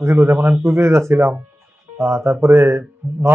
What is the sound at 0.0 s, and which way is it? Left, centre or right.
Speech, right.